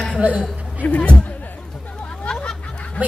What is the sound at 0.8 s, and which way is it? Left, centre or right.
Speech, left.